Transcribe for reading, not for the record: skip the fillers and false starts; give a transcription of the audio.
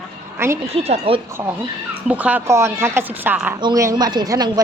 อันนี้เป็นที่จอดรถของบุคลากรทางการศึกษาโรงเรียนอนุบาลถึงท่านัง